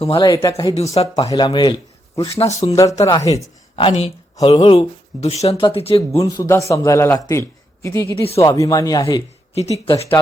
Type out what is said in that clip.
तुम्हाला येत्या काही दिवसात पाहायला मिळेल. कृष्णा सुंदर तर आहेच आणि हळूहळू दुष्यंतला तिचे गुणसुद्धा समजायला लागतील. किती किती स्वाभिमानी आहे, किती कष्टाळू.